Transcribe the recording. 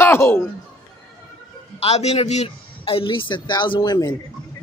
I've interviewed at least 1,000 women.